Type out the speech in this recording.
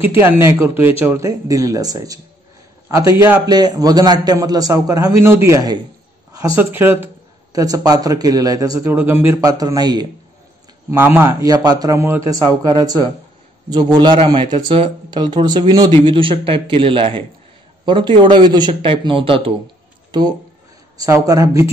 किती अन्याय करतो याच्यावर ते दिलेले असायचे. आता या आपले वगनाट्यामधला सावकार हा विनोदी आहे, हसत खेळत त्याचं पात्र केलेलं आहे, त्याचं तेवढं गंभीर पात्र नाही आहे. मामा या पात्रामुळं त्या सावकाराचं जो भोलाराम आहे त्याला थोडंसं विनोदी विदूषक टाईप केलेलं आहे, परंतु एवढा विदूषक टाईप नव्हता तो. तो सावकार हा भीती.